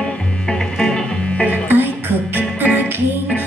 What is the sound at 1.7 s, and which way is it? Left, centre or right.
Music, right.